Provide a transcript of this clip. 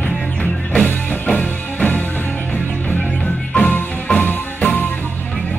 (no speech)